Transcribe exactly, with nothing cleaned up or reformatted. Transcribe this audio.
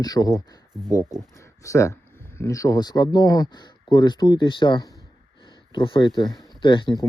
Іншого боку. Все, нічого складного, користуйтеся, трофейте техніку.